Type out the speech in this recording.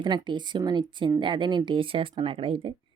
నాకు టేస్ట్ చేయమని ఇచ్చింది. అదే నేను టేస్ట్ చేస్తాను అక్కడైతే.